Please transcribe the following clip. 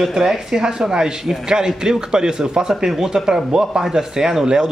Tracks e Racionais. E, cara, incrível que pareça, eu faço a pergunta pra boa parte da cena, o Léo.